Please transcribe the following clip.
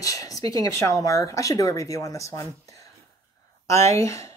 Speaking of Shalimar, I should do a review on this one. I